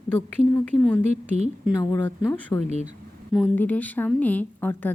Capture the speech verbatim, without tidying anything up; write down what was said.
দক্ষিণমুখী মন্দিরটি নবরত্ন শৈলীর। মন্দিরের সামনে অর্থাৎ।